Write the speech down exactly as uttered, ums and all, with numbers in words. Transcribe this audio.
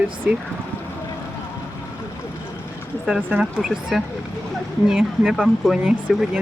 Всіх. Зараз я знаходжуся. Ні, не в Анконі. Сьогодні.